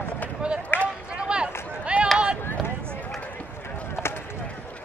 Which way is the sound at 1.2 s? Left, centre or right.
Centre.